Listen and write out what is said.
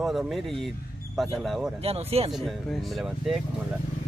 A dormir y pasa la hora. Ya no siente. Me levanté como a las